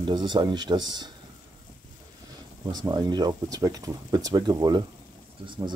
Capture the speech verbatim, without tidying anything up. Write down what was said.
Und das ist eigentlich das, was man eigentlich auch bezweckt, bezwecken wolle, dass man